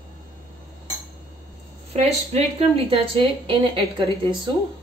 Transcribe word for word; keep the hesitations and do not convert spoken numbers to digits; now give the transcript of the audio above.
Fresh bread ક્રમ લીધા છે, એને એડ કરી દઈશું.